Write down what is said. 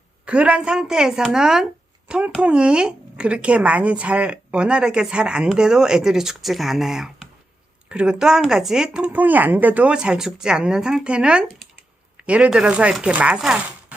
그런 상태에서는 통풍이 그렇게 많이 잘 원활하게 잘 안 돼도 애들이 죽지가 않아요. 그리고 또 한 가지, 통풍이 안 돼도 잘 죽지 않는 상태는 예를 들어서 이렇게 마사.